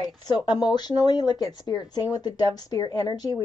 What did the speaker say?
So emotionally, look at spirit. Same with the dove spirit energy. We